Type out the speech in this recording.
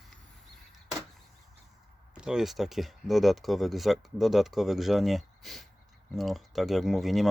To jest takie dodatkowe grzanie. No, tak jak mówię, nie mam.